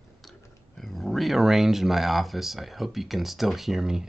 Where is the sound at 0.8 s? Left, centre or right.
Centre.